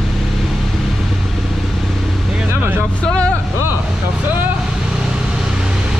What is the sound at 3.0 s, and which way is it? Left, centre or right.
Vehicle, centre.